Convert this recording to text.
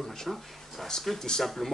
Machin, parce que tout simplement.